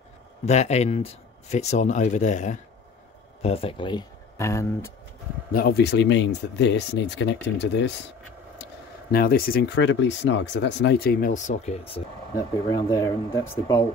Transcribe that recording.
That end fits on over there perfectly, and that obviously means that this needs connecting to this. Now this is incredibly snug, so that's an 18mm socket, so that bit round there, and that's the bolt.